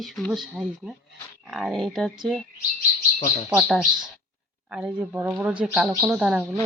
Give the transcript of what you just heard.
সুন্দর সাইজ না? আর এটা হচ্ছে পটাশ। আর এই যে বড় বড় যে কালো কালো দানাগুলো।